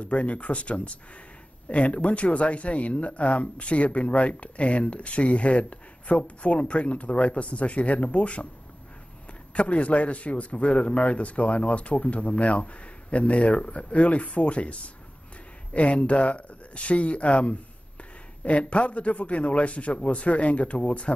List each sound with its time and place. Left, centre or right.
0.0 s speech: left
9.5 s speech: left